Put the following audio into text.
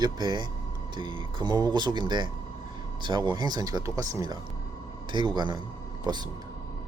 옆에 저기 금호고속인데 저하고 행선지가 똑같습니다. 대구 가는 버스입니다.